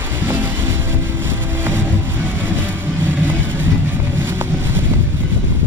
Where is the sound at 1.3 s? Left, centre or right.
Right.